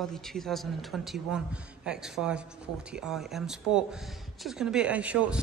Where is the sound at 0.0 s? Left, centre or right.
Centre.